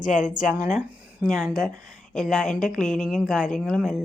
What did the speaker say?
വിചാരിച്ച് അങ്ങനെ ഞാൻ എന്റെ ക്ലീനിങ്ങും കാര്യങ്ങളും.